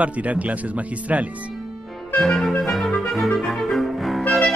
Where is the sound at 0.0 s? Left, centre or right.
Right.